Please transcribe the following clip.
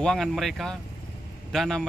Keuangan mereka, dana.